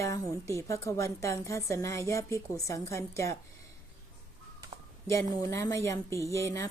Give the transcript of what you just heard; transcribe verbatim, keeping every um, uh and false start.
โหนติ ภควันตัง ทัสสนายะ ภิกขุสังฆัญจะ ยันนูนะมะยัมปิเยนะ